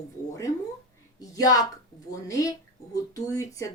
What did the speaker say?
Говоримо, як вони готуються.